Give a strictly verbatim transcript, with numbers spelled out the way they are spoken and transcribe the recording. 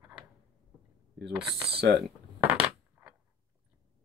These will set.